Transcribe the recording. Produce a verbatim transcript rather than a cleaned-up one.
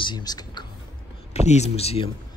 Museums can come. Please, museum.